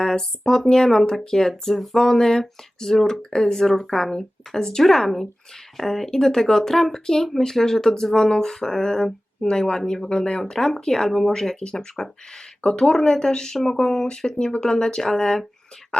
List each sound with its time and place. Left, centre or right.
0.0 s speech: centre
2.0 s speech: centre
10.5 s speech: centre
11.6 s speech: left
12.7 s speech: centre
15.0 s speech: centre